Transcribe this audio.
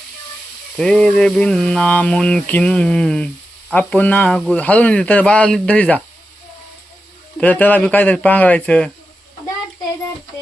तेरे बिन नामुमकिन अपना हलून त्या बाळाला नीट धरी जा. त्याला बी काहीतरी पांघरायचं. धरते धरते.